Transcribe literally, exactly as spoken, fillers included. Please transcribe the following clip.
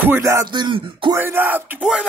Queen Queen Queen.